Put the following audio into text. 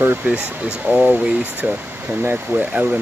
Purpose is always to connect with elements.